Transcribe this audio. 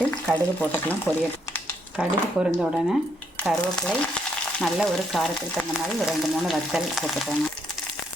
கடுகு போட்டுக்கலாம். பொரியல் கடுகு பொரிந்த உடனே கருவேப்பிலை, நல்ல ஒரு காரத்துக்கு தகுந்த மாதிரி ஒரு 2-3 வத்தல் போட்டுக்கோங்க.